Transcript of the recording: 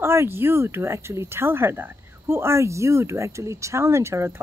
Are you to actually tell her that? Who are you to actually challenge her authority?